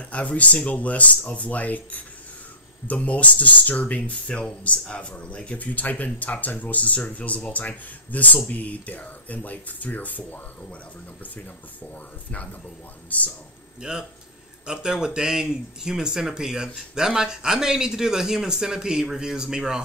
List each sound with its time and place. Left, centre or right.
0.1 s speech: left
13.7 s speech: centre